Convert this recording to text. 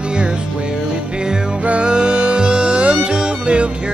The earth's weary pilgrims who've lived here.